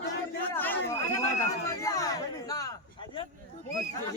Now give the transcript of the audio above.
না।